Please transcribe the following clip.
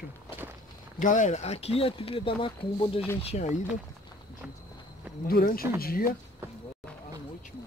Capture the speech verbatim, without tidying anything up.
Galera, aqui é a trilha da Macumba, onde a gente tinha ido durante o dia. Agora à noite, mano.